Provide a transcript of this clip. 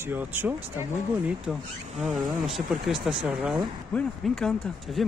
Está muy bonito. La verdad, no sé por qué está cerrado. Bueno, me encanta. Se ve.